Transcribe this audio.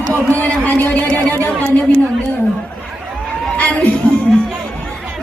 ปรบมือนะคะ เดี๋ยวเดี๋ยวเดี๋ยวเดี๋ยวเดี๋ยวก่อนเดี๋ยวพี่น้องเด้อ อัน